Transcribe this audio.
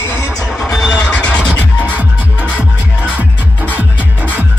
(no speech)